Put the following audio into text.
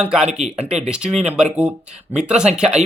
అంకానికి అంటే డెస్టినీ నెంబర్కు మిత్ర సంఖ్య అయి.